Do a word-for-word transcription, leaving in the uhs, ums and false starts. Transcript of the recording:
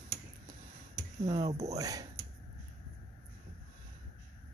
Oh boy.